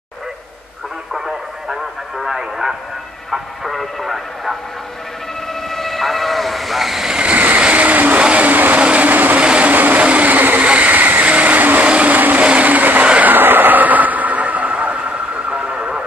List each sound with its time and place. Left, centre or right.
1.1 s radio: centre
3.3 s speech: centre
5.5 s train: centre
7.1 s vehicle: right
7.3 s vehicle: right
8.2 s vehicle: right
8.5 s vehicle: right
8.7 s vehicle: right
9.1 s train: right
9.4 s train: right
9.7 s vehicle: right
10.6 s vehicle: right
13.2 s train: right